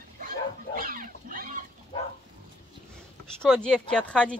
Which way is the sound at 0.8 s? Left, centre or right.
Right.